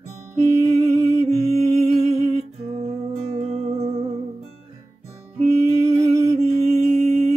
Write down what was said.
君と君。